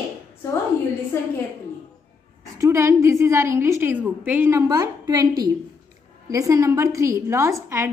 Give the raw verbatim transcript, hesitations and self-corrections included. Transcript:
So you listen carefully. Student, this is our English textbook, page number twenty, lesson number three, Lost at.